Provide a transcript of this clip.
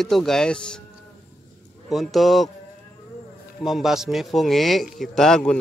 Itu guys, untuk membasmi fungi kita